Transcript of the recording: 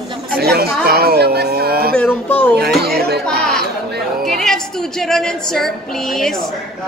Ayan pa, oh. Ay, meron pa oh. Nahihilo pa ako. Can I have Stugeron and Cirque, please?